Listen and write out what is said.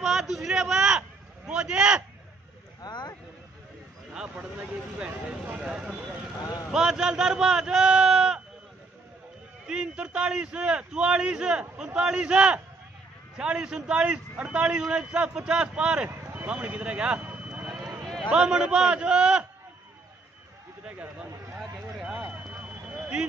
बाद दूसरे बा बोझे। हाँ पढ़ना के की बैठ बाज जलदार बाज। 3 43 44 45 46 47 48 49 50 पार। बामण किधर है क्या? बामण बाज किधर है क्या बामण? 3।